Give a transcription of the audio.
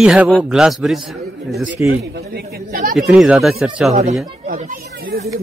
ये है वो ग्लास ब्रिज जिसकी इतनी ज़्यादा चर्चा हो रही है।